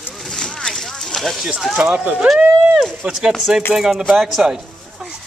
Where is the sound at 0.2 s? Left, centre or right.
Centre.